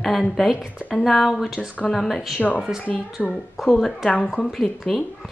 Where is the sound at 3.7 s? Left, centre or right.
Centre.